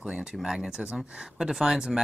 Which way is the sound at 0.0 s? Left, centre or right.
Right.